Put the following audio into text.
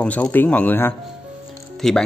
06 tiếng mọi người ha. Thì bạn.